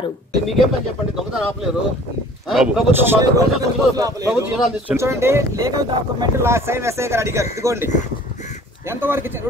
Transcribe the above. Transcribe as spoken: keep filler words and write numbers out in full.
మీకేం పని చెప్పండి, దొంగతనం ఆపలేరు. ప్రభుత్వం ప్రభుత్వం చూడండి, legal document last time S I గారు అడిగారు, ఇదిగోండి ఎంతవరకు ఇచ్చారు.